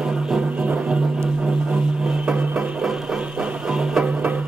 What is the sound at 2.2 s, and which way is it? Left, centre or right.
Music, centre.